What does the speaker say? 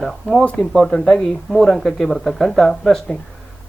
Most important ಆಗಿ 3 ಅಂಕಕ್ಕೆ ಬರ್ತಕ್ಕಂಥ ಪ್ರಶ್ನೆ.